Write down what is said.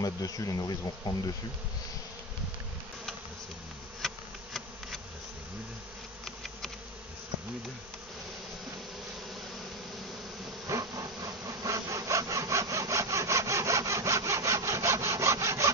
Mettre dessus, les nourrices vont reprendre dessus. Là, c'est good. Là, c'est good. Là, c'est good.